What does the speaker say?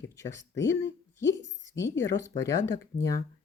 Частини є свій розпорядок дня.